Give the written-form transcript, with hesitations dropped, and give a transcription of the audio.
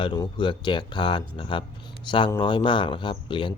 หนูเผือกแจกทานนะครับ สร้างน้อยมากนะครับเหรียญ